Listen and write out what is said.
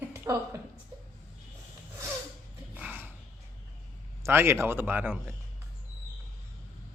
తాగేట అవత బాగానే ఉంది.